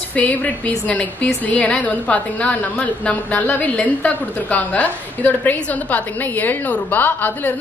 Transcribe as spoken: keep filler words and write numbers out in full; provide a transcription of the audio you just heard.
Favourite பீஸ்ங்க neck பீஸ்லயே. ஏன்னா இது வந்து பாத்தீங்கன்னா நம்ம நமக்கு நல்லாவே லென்த்தா கொடுத்துருக்காங்க. இதோட பிரைஸ் வந்து பாத்தீங்கன்னா எழுநூறு ரூபாய். அதுல இருந்து.